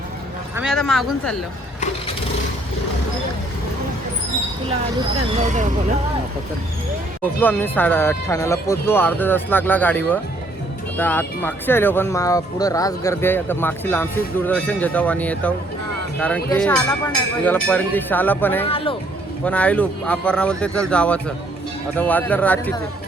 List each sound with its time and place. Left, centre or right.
0.5 s speech: centre
5.4 s speech: right
7.3 s speech: centre
18.6 s speech: centre
19.5 s speech: centre